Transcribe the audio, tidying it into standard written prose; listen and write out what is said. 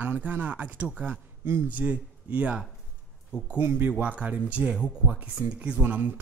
Anaonekana akitoka nje ya ukumbi wa Karimjee huku akisindikizwa na mtu.